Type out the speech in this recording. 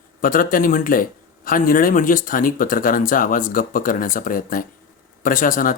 पत्रात त्यांनी म्हटलंय, हा निर्णय म्हणजे स्थानिक पत्रकारांचा आवाज गप्प करण्याचा प्रयत्न आहे. प्रशासनात.